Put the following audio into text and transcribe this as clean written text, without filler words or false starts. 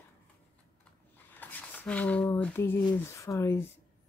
So this is for.